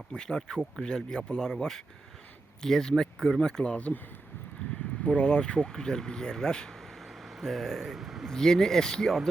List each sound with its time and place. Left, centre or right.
0.2 s speech: centre
3.6 s speech: left
5.0 s speech: left
7.3 s speech: centre
8.3 s speech: centre